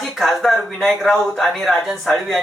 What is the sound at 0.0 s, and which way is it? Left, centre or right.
Speech, centre.